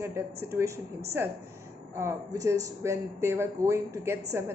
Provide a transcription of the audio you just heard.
A death situation himself, which is when they were going to Gethsemane.